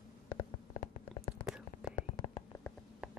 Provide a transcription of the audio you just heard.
It's okay.